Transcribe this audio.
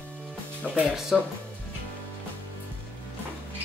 L'ho perso.